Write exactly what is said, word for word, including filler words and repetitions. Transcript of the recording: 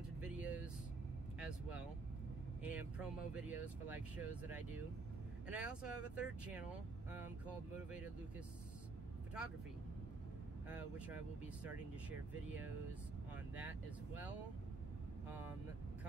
Videos as well, and promo videos for like shows that I do. And I also have a third channel um, called Motivated Lucas Photography, uh, which I will be starting to share videos on that as well. Um,